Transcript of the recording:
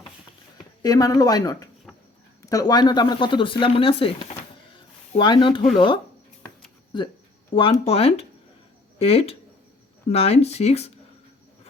এর মান হলো why not. তাহলে why not আমরা কত ধরছিলাম মনে আছে? Why not হলো যে 1.896।